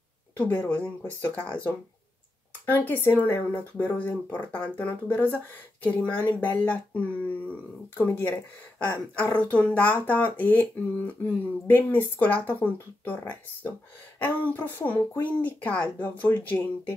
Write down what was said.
Tuberosa in questo caso, anche se non è una tuberosa importante, è una tuberosa che rimane bella, come dire, arrotondata e ben mescolata con tutto il resto. È un profumo quindi caldo, avvolgente.